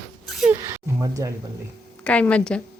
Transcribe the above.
मज्जा आली पण लई. काय मज्जा.